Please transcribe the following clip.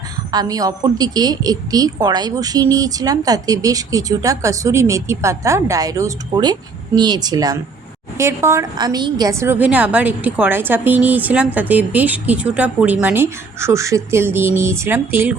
আমি অপরদিকে একটি কড়াই বসিয়ে নিয়েছিলাম, তাতে বেশ কিছুটা কাসুরি মেথি পাতা ড্রাই রোস্ট করে নিয়েছিলাম। এরপর আমি গ্যাসের ওভেনে আবার একটি কড়াই চাপিয়ে নিয়েছিলাম, তাতে বেশ কিছুটা পরিমাণে সর্ষের তেল দিয়ে নিয়েছিলাম। তেল।